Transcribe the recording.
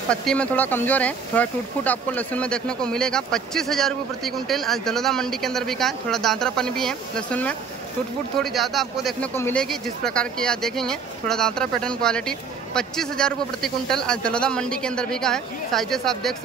पत्ती में थोड़ा कमज़ोर है, थोड़ा टूट फूट आपको लहसुन में देखने को मिलेगा। 25,000 रुपये प्रति क्विंटल आज दलोदा मंडी के अंदर बिका है। थोड़ा दांतरापन भी है लहसुन में, टूट फूट थोड़ी ज़्यादा आपको देखने को मिलेगी। जिस प्रकार की आप देखेंगे थोड़ा दांतरा पैटर्न क्वालिटी। 25,000 रुपये प्रति क्विंटल आज दलोदा मंडी के अंदर बिका है। साइजेस आप देख।